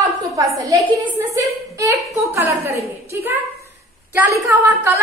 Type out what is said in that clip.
Octopus है, लेकिन इसमें सिर्फ एक को कलर करेंगे, ठीक है। क्या लिखा हुआ? कलर।